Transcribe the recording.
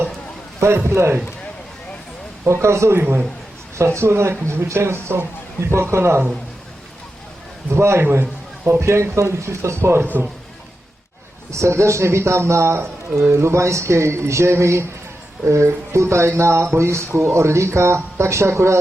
Fair play. Okazujmy szacunek zwycięzcom i pokonanym. Dbajmy o piękno i czystość sportu. Serdecznie witam na lubańskiej ziemi, tutaj na boisku Orlika. Tak się akurat